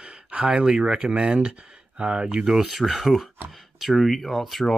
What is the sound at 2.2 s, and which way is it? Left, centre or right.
Speech, centre.